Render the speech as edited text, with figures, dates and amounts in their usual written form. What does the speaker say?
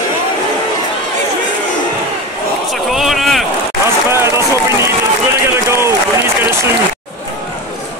It's a corner! That's better, that's what we needed. If we're going to get a goal, we need to get it soon.